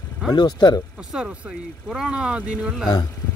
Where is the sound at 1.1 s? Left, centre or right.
Centre.